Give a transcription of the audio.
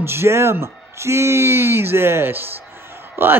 gem. Jesus.